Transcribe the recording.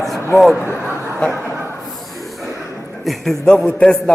Mogło. Tak? Znowu test na